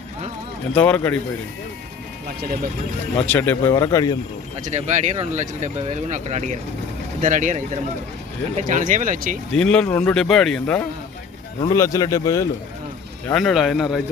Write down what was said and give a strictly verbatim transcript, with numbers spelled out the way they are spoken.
ఎంతవరకు అడిగిపోయారు? లక్ష డెబ్బై. లక్ష డెబ్బై వరకు అడిగినారు. లక్ష డెబ్బై అడిగారు, రెండు లక్షల డెబ్బై వేలు కూడా అక్కడ అడిగారు. ఇద్దరు అడిగారు, ఇద్దరు ముగ్గురు. అంటే చాలా సేపలు వచ్చి. దీనిలో రెండు డెబ్బై అడిగినరా? రెండు లక్షల డెబ్బై వేలు. యాండాడు ఆయన రైతు.